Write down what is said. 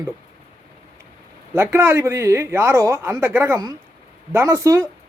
லக்னாதிபதி யாரோ அந்த கிரகம் தனுசு.